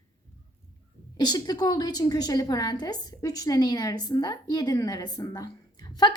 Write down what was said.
Eşitlik olduğu için köşeli parantez 3 ile neyin arasında? 7'nin arasında. Fakat